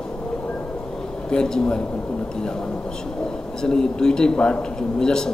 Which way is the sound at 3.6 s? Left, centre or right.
Centre.